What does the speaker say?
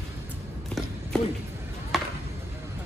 Uy.